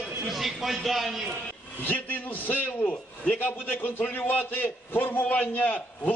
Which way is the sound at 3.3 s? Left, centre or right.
Left.